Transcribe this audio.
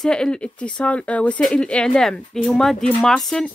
وسائل الاتصال، وسائل الإعلام اللي هما die Massen.